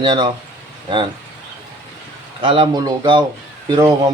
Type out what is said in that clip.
Yan o. Yan. Kala mo lugaw. Pero